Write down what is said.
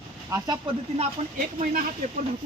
अशा पद्धतीने आपण एक महिना हा पेपर झाकून.